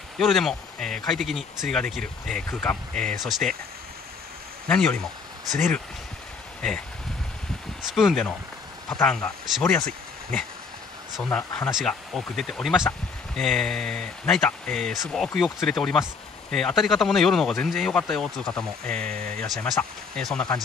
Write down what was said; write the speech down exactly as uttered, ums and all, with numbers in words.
夜でも、えー、快適に釣りができる、えー、空間、えー、そして何よりも釣れる、えー、スプーンでのパターンが絞りやすいね、そんな話が多く出ておりました。えー、ナイタ、えー、すごくよく釣れております。えー、当たり方もね、夜の方が全然良かったよという方も、えー、いらっしゃいました。えー、そんな感じ。